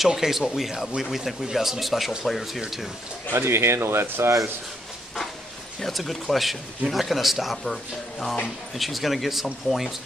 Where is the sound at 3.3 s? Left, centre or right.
Right.